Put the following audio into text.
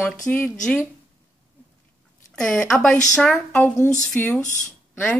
Aqui de abaixar alguns fios, né?